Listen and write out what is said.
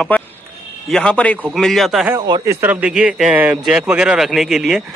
यहाँ पर एक हुक मिल जाता है और इस तरफ देखिए जैक वगैरह रखने के लिए।